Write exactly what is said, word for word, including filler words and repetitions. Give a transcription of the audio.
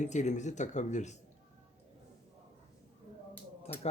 Telimizi takabiliriz. Takar.